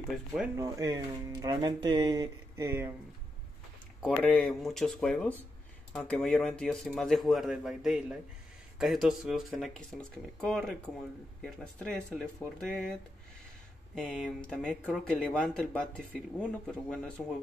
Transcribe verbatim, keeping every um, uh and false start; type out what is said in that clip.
Pues bueno, eh, realmente eh, corre muchos juegos, aunque mayormente yo soy más de jugar Dead by Daylight. Casi todos los juegos que están aquí son los que me corren, como el Viernes tres, el Left four Dead. Eh, también creo que levanta el Battlefield uno, pero bueno, es un juego.